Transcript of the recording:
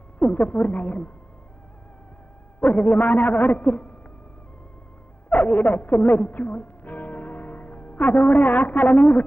സിംഗപ്പൂരിലായിരുന്നു. ഒരു വിമാനാപകടത്തിൽ രവിയുടെ അച്ഛൻ മരിച്ചുപോയി. അതോടെ ആ സ്ഥലമേ വിട്ടു.